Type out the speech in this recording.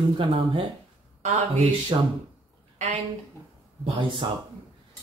Film का नाम है आवेशम। एंड भाई साहब।